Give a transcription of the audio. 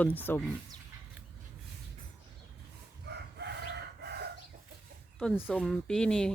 ต้นส้ม ต้นส้มปีนี้